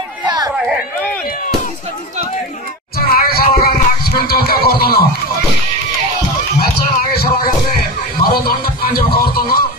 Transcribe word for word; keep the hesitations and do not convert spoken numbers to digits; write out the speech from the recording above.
నాగేశ్వరరావు గారిని ఆకర్షించాల్సిందిగా కోరుతున్నాం. మెచ్చ నాగేశ్వరరావు గారిని మరో దండ అని చెప్పి కోరుతున్నాం.